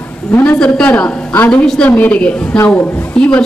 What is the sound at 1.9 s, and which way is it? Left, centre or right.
Speech, left.